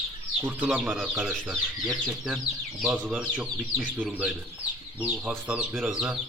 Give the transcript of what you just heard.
Kurtulanlar arkadaşlar. Gerçekten bazıları çok bitmiş durumdaydı. Bu hastalık biraz da